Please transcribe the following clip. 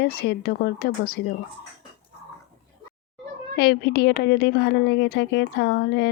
সেদ্ধ করতে বসিয়ে দেবো। এই ভিডিওটা যদি ভালো লেগে থাকে তাহলে।